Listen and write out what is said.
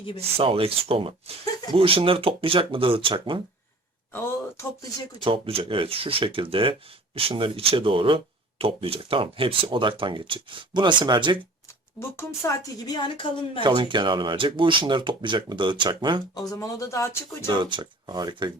Gibi. Sağ ol, eksik olma. Bu ışınları toplayacak mı, dağıtacak mı? O toplayacak hocam. Toplayacak. Evet, şu şekilde ışınları içe doğru toplayacak. Tamam. Hepsi odaktan geçecek. Bu nasıl mercek? Bu kum saati gibi, yani kalın mercek. Kalın kenarlı mercek. Bu ışınları toplayacak mı, dağıtacak mı? O zaman o da dağıtacak hocam. Dağıtacak. Harika.